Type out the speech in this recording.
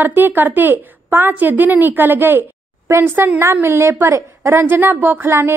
करते करते 5 दिन निकल गए। पेंशन न मिलने पर रंजना बौखलाने।